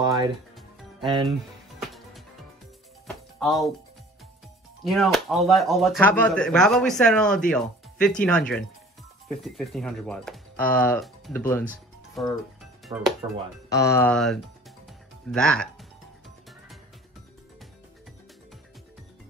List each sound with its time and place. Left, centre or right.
1.0 s speech: centre
3.3 s speech: centre
4.8 s speech: centre
11.6 s music: centre
12.9 s speech: centre
13.7 s speech: centre
14.9 s music: centre